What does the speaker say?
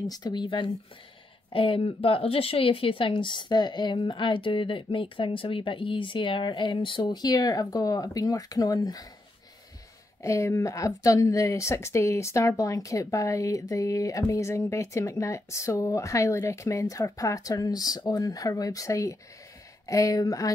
To weave in. But I'll just show you a few things that I do that make things a wee bit easier. So here I've been working on, I've done the 6-day star blanket by the amazing Betty McKnit, so I highly recommend her patterns on her website. And